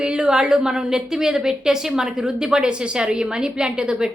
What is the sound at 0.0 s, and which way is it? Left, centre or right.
A woman's voice, right.